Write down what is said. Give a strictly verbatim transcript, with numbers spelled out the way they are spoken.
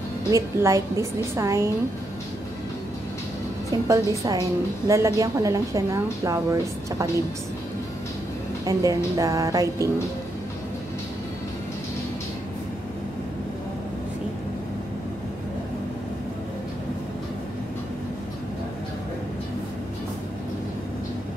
With like this design. Simple design. Lalagyan ko na lang siya ng flowers tsaka leaves. And then the writing. See?